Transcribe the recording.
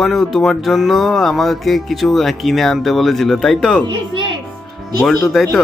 তোমার জন্য আমাকে কিছু কিনে আনতে বলেছিল, তাই তো বল্টু? তাই তো?